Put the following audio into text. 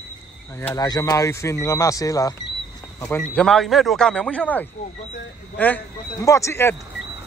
La Jean-Marie fin ranmase la. Konprann? Jean-Marie, m ede w kanmenm wi, Jean-Marie. Hein? M ba w ti èd.